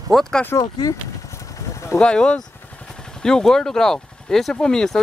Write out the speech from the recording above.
Outro cachorro aqui, o Gaioso e o Gordo Grau. Esse é fomista.